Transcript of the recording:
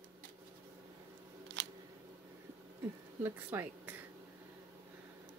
Looks like.